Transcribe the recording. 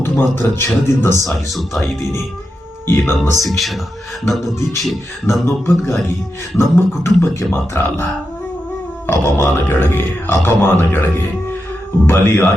ಮಾತ್ರ ಛಲದಿಂದ ಸಾಗಿಸುತ್ತಾ ಇದ್ದೀನಿ. ಈ ನನ್ನ ಶಿಕ್ಷಣ, ನನ್ನ ದೀಕ್ಷೆ ನನ್ನೊಬ್ಬನಿಗಾಗಿ, ನಮ್ಮ ಕುಟುಂಬಕ್ಕೆ ಮಾತ್ರ ಅಲ್ಲ. ಅವಮಾನಗಳಿಗೆ, ಅಪಮಾನಗಳಿಗೆ ಬಲಿಯಾಗಿ.